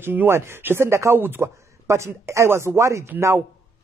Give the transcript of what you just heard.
Chinyuwani, zvese ndakaudzwa, but I was worried now.